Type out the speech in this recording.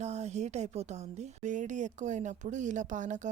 Heat అయిపోతా ఉంది. వేడి ఎక్కువైనప్పుడు ఇలా పానకం.